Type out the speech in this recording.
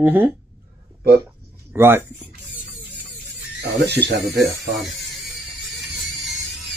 But right. Oh, let's just have a bit of fun.